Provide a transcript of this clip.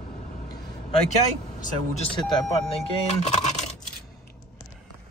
Okay, so we'll just hit that button again.